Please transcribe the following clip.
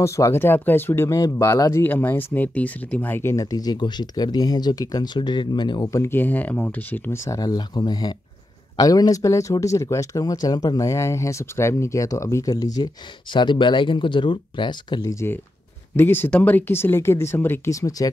स्वागत है आपका इस वीडियो में। बालाजी अमाइंस ने तीसरी तिमाही के नतीजे घोषित कर दिए हैं, जो कि कंसोलिडेटेड मैंने ओपन किए हैं। अमाउंट शीट में सारा लाखों में है। आगे बढ़ने से पहले छोटी सी रिक्वेस्ट करूंगा, चैनल पर नए आए हैं, सब्सक्राइब नहीं किया तो अभी कर लीजिए, साथ ही बेल आइकन को जरूर प्रेस कर लीजिए। देखिए, सितंबर 21 से लेकर दिसंबर 21 में चेक।